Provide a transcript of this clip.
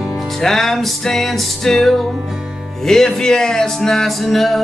Time stands still if you ask nice enough.